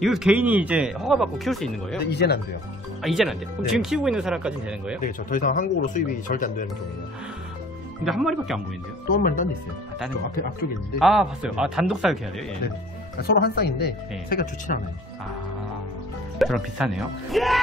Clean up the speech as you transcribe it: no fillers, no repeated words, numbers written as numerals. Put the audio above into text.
이거 개인이 이제 허가받고 키울 수 있는 거예요? 근데 이제는 안 돼요. 아, 이제는 안 돼요? 그럼 네. 지금 키우고 있는 사람까지는 되는 거예요? 네, 저 더 이상 한국으로 수입이 절대 안 되는 종이에요. 근데 한 마리밖에 안 보이는데요? 또 한 마리 딴 데 있어요. 아, 다른 저 앞쪽에 있는데. 아, 봤어요. 아, 단독 사육해야 돼요? 얘는? 네. 아, 서로 한 쌍인데 네. 새가 좋진 않아요. 아, 저랑 비슷하네요.